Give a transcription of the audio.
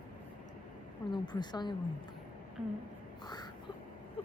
우리 너무 불쌍해 보인다. 응.